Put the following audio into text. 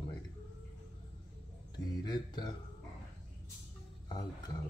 Directa al.